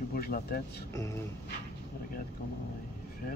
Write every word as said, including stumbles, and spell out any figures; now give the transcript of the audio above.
Bouge la tête. Mhm. Regarde comment il fait.